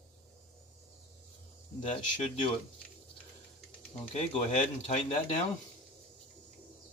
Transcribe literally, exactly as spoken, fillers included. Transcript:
That should do it. Okay, go ahead and tighten that down.